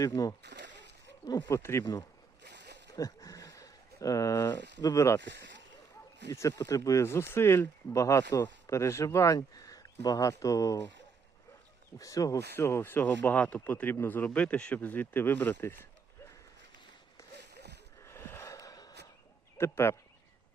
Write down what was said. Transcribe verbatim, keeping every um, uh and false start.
Потрібно, ну, потрібно е, вибиратися. І це потребує зусиль, багато переживань, багато всього, всього, всього багато потрібно зробити, щоб звідти вибратись. Тепер.